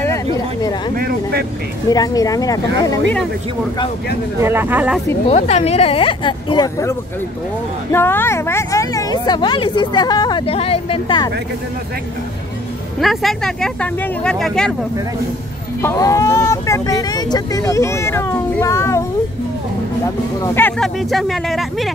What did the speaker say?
Mira, mira, mira, mira, mira, mira, cómo se le mira. A la cipota, mira, Y después. No, él le hizo, vos le hiciste ojos, deja de inventar. Es que es una secta. Una secta que es también igual que aquel, vos. Oh, Peperecho te dijeron, wow. Estos bichos me alegran. Miren.